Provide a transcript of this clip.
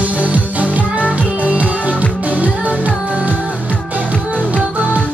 高いビルの展望。